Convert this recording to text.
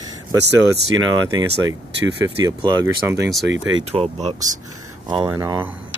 But still, it's, you know, I think it's like $2.50 a plug or something, so you pay 12 bucks all in all.